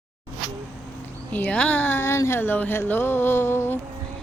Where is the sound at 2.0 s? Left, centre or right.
Left.